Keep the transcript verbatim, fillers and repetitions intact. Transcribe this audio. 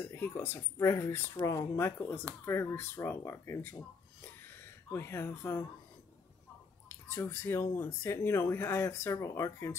He goes very strong. Michael is a very strong archangel. We have uh, Josiel and Sam. You know, we I have several archangels.